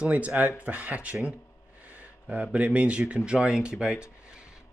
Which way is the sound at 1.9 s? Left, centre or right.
Right.